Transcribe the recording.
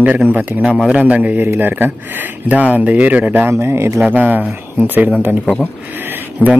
எங்கே இருக்குன்னு பார்த்தீங்கன்னா மதுராந்தகம் ஏரியில் இருக்கேன். இதான் அந்த ஏரியோட டேமு. இதில் தான் இந்த சைடு தான் தண்ணி போகும். இது.